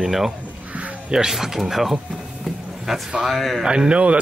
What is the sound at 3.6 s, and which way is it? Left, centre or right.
Speech, centre.